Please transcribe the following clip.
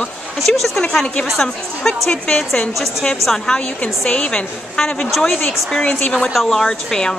And she was just going to kind of give us some quick tidbits and just tips on how you can save and kind of enjoy the experience even with a large family.